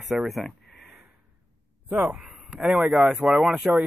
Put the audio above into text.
Everything. So, anyway, guys, what I want to show you